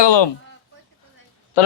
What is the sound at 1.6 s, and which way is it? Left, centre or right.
Speech, left.